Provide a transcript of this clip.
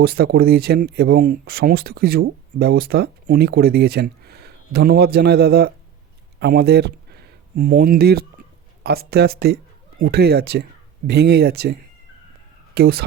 ব্যবস্থা করে দিয়েছেন এবং সমস্ত কিছু ব্যবস্থা উনি করে দিয়েছেন। ধন্যবাদ জানাই দাদা। আমাদের মন্দির আস্তে আস্তে উঠে যাচ্ছে, ভেঙে যাচ্ছে, কেউ।